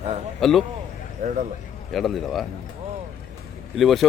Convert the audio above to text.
ಅಲ್ಲೂ? ಎರಡಲ್ಲ. ಎರಡಲ್ಲಿದಾವ. ಇಲ್ಲಿ ವರ್ಷ.